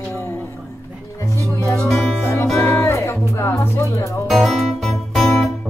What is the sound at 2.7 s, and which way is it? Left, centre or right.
Music, left.